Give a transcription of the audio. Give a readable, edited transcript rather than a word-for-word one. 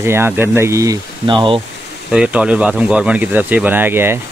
यहाँ गंदगी ना हो तो ये toilet bathroom government की तरफ से बनाया गया है।